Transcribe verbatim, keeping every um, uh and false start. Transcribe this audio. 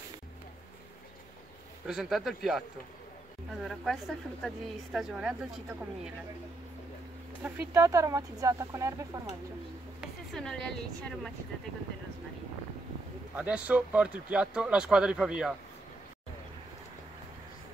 Presentate il piatto. Allora, questa è frutta di stagione addolcita con miele. Frittata aromatizzata con erbe e formaggio. Queste sono le alici aromatizzate con del rosmarino. Adesso porti il piatto la squadra di Pavia.